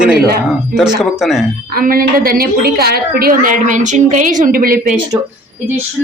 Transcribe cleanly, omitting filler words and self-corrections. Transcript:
ಇಲ್ಲ, ತರ್ಸ್ಕೋಬೇಕು ತಾನೆ. ಆಮೇಲಿಂದ ಧನಿಯಾ ಪುಡಿ, ಖಾರದ ಪುಡಿ, ಒಂದೆರಡು ಮೆಣಸಿನ್ಕಾಯಿ, ಶುಂಠಿ ಬೆಳ್ಳುಳ್ಳಿ ಪೇಸ್ಟು, ಇದಿಷ್ಟು.